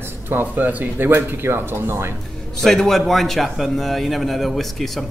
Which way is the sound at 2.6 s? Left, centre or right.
Centre.